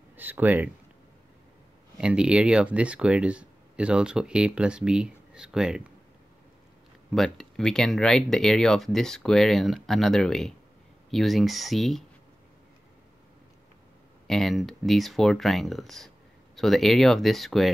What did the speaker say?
squared, and the area of this square is also A plus B squared. But we can write the area of this square in another way using C and these four triangles. So the area of this square